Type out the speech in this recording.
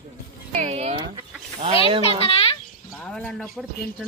కావాలన్నప్పుడు తింటున్నా.